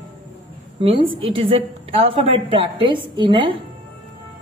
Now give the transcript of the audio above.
Means it is a alphabet practice in a